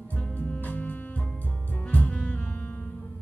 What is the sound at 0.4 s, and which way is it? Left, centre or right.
Music, left.